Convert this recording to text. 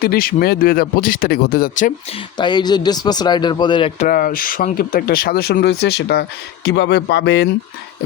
30 মে 2025 তারিখ হতে যাচ্ছে। তাই এই যে ডেসপ্যাচ রাইডার পদের একটা সংক্ষিপ্ত একটা সাজেশন রয়েছে, সেটা কিভাবে পাবেন।